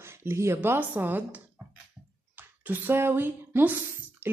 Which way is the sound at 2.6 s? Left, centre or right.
Right.